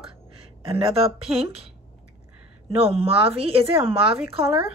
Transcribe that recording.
Another pink. No, mauve. Is it a mauve color?